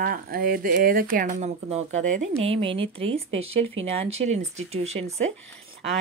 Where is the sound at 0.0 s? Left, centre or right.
Right.